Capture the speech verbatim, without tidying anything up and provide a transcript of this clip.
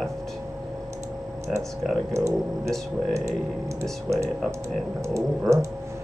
Left. That's gotta go this way, this way, up and over.